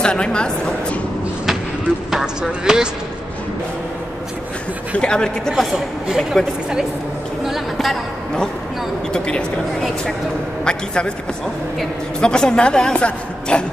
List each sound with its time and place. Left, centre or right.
0.0 s speech: centre
2.0 s a sound: centre
4.9 s a woman's voice: centre
5.5 s speech: centre
7.4 s speech: centre
10.6 s a man's voice: centre
12.2 s a woman's voice: centre